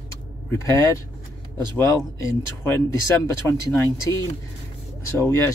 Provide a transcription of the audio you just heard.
Repaired as well in December 2019. So yeah,